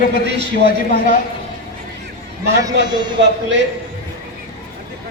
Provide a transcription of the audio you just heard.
Chhatrapati Shivaji Maharaj, Mahatma Jyotiba Phule.